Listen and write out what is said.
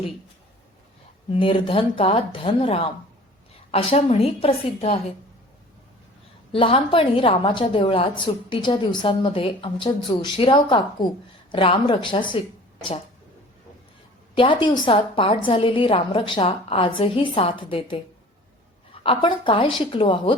निर्धन का धन राम अशा म्हणी प्रसिद्ध आहेत. लहानपणी रामाच्या देवळात सुट्टीच्या दिवसांमध्ये आमच्या जोशीराव काकू रामरक्षा शिकायच्या. त्या दिवसात पाठ झालेली रामरक्षा आजही साथ देते. आपण काय शिकलो आहोत?